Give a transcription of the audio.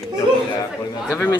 Government.